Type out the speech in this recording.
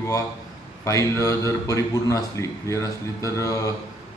किंवा फाईल जर परिपूर्ण असली, क्लिअर असली तर.